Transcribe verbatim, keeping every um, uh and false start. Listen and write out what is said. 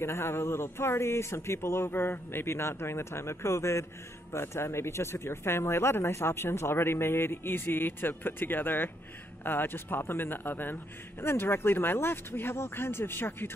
Gonna have a little party, some people over, maybe not during the time of COVID, but uh, maybe just with your family. A lot of nice options already made, easy to put together. Uh, just pop them in the oven. And then directly to my left, we have all kinds of charcuterie.